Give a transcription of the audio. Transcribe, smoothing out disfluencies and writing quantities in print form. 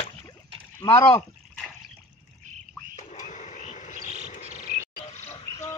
मारो।